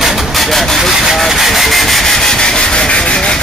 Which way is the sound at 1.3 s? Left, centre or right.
Centre.